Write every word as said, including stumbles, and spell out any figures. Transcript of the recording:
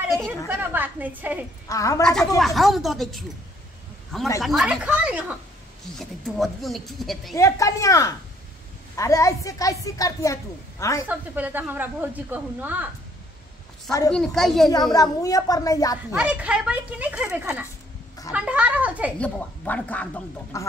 अरे एहन कोनो बात नहीं छै। आ हमरा अच्छा बौआ हम दऽ दै छियौ। हमर कनिया। अरे खा ले यहाँ। की हेतै दऽ दियौ ने, की हेतै? ए कन्या, अरे ऐसे कैसी करती है तू? आय सबसे पहले तो हमरा भौजी कहू ना। सब दिन कहिए हमरा मुंह पर नहीं आती है। अरे खैबै कि नहीं खैबै खाना? ठंडा रहल छै। ये बौआ बड़का एकदम दऽ।